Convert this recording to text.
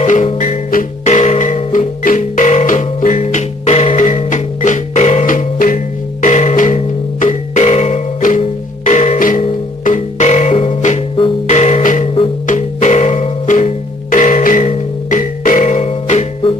(no speech)